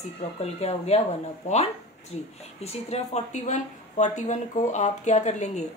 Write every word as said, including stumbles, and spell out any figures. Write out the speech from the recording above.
Reciprocal क्या हो गया? One upon three. इसी तरह forty one, forty one को आप क्या कर लेंगे?